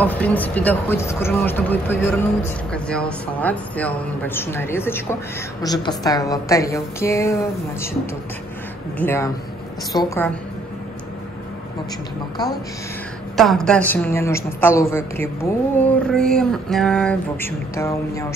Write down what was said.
В принципе, доходит, скоро можно будет повернуть. Сделала салат, сделала небольшую нарезочку. Уже поставила тарелки, значит, тут для сока, в общем-то, бокалы. Так, дальше мне нужно столовые приборы. В общем-то, у меня уже